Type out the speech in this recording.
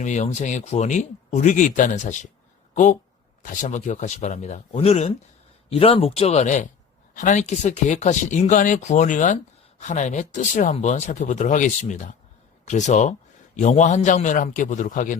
영생의 구원이 우리에게 있다는 사실 꼭 다시 한번 기억하시기 바랍니다. 오늘은 이러한 목적 안에 하나님께서 계획하신 인간의 구원을 위한 하나님의 뜻을 한번 살펴보도록 하겠습니다. 그래서 영화 한 장면을 함께 보도록 하겠는데요.